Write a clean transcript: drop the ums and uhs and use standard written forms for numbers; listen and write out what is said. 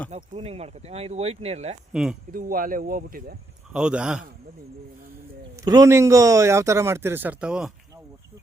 ನಾವು ಪ್ರೂನಿಂಗ್ ಮಾಡ್ಕೋತೀವಿ. ಇದು ವೈಟ್ ನೇರ್ಲೆ. ಇದು ಹೂವು ಅಲ್ಲೇ ಹೂವು ಬಿಟ್ಟಿದೆ. ಹೌದಾ? ಬನ್ನಿ ಇಲ್ಲಿ ನಾನು ಮುಂದೆ. ಪ್ರೂನಿಂಗು ಯಾವ ಥರ ಮಾಡ್ತೀರಿ ಸರ್ ತಾವು? ನಾವು ವರ್ಷ.